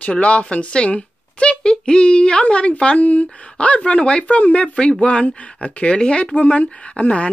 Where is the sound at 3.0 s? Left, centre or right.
Left.